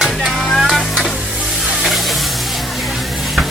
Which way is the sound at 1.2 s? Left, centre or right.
Centre.